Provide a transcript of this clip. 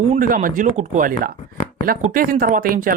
రౌండ్గా మధ్యలో కుట్టుకోవాలి. ఇలా కుట్టేసిన తర్వాత ఏం చేయాలి?